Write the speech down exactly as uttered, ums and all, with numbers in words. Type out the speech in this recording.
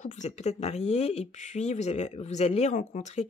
Vous êtes peut-être marié et puis vous avez, vous allez rencontrer